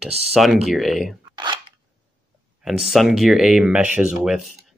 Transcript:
To Sun Gear A, and Sun Gear A meshes with